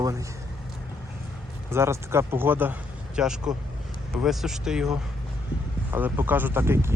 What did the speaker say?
Зараз така погода, тяжко висушити його, але покажу так, як є.